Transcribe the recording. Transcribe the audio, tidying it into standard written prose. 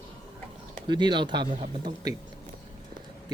พื้นที่เราทำนะครับ มันต้องติด